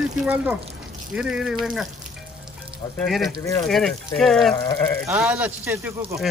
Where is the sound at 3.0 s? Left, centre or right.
Centre.